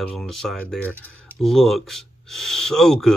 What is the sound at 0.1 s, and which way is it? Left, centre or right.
Speech, centre.